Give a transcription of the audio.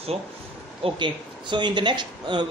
So okay, so in the next